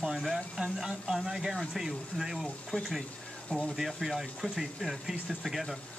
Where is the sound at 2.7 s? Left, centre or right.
Left.